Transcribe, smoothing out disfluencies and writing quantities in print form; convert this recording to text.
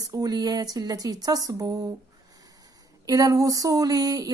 المسؤوليات التي تصبو إلى الوصول.